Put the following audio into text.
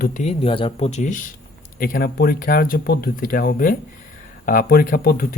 পদ্ধতি 2025। এখানে পরীক্ষার যে পদ্ধতিটা হবে, পরীক্ষা পদ্ধতি।